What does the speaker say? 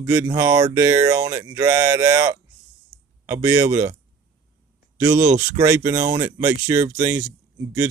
Good and hard there on it and dry it out. I'll be able to do a little scraping on it, make sure everything's in good